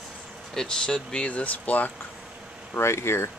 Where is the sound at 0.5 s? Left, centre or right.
Centre.